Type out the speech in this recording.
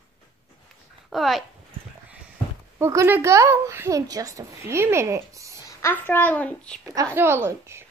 Alright. We're gonna go in just a few minutes. After our lunch. After our lunch.